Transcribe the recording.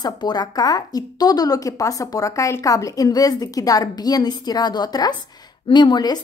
Por acá y todo lo que pasa por acá, el cable, en vez de quedar bien estirado atrás, me molesta.